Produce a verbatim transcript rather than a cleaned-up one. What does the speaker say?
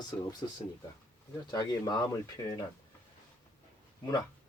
없었으니까, 그죠? 자기의 마음을 표현한 문학.